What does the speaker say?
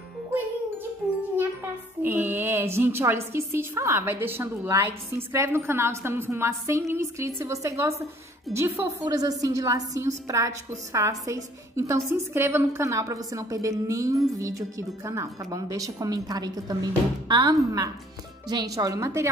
Um coelhinho de bundinha pra cima. É, gente, olha, esqueci de falar. Vai deixando o like, se inscreve no canal, estamos rumo a 100 mil inscritos. Se você gosta de fofuras assim, de lacinhos práticos, fáceis, então se inscreva no canal pra você não perder nenhum vídeo aqui do canal, tá bom? Deixa comentário aí que eu também vou amar. Gente, olha, o material